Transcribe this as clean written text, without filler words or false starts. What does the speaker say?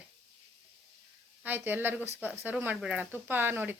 ಆಯಿತು, ಎಲ್ಲರಿಗೂ ಸರ್ವ್ ಮಾಡಿಬಿಡೋಣ. ತುಪ್ಪ ನೋಡಿ.